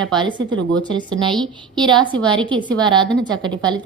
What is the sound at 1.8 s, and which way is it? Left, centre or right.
A woman's voice, centre.